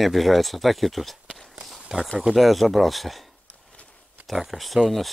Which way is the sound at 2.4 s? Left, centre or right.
Centre.